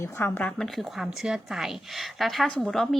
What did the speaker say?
ความรักมันคือความเชื่อใจ และถ้าสมมุติว่ามี